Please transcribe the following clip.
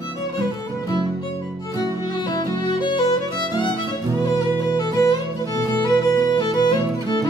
(no speech)